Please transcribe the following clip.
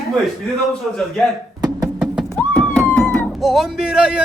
Çıkmış. Bir de davul çalacağız, gel. 11 ayın.